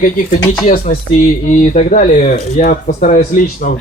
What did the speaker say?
Каких-то нечестностей и так далее, я постараюсь лично.